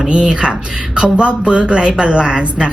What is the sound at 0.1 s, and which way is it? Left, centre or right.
Speech, right.